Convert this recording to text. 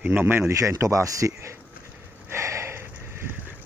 In non meno di 100 passi.